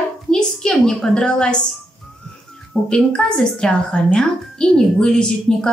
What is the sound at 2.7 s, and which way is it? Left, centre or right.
A woman's voice, centre.